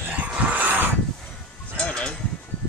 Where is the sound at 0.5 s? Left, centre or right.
Right.